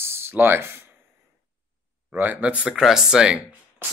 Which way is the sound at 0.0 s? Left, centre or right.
Right.